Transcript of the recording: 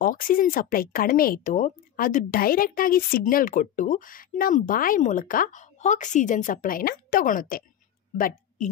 Oxygen supply ಕಡಿಮೆ ಇತ್ತೋ ಅದು ಡೈರೆಕ್ಟಾಗಿ ಸಿಗ್ನಲ್ ಕೊಟ್ಟು ನಮ್ಮ ಬಾಯಿ ಮೂಲಕ ಆಕ್ಸಿಜನ್ ಸಪ್ಲೈನ ತಗೊಳುತ್ತೆ. ಬಟ್.